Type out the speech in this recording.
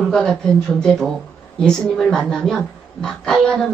돌과 같은 존재도 예수님을 만나면 맛깔나는.